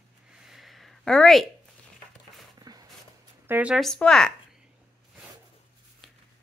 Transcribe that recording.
All right, there's our splat.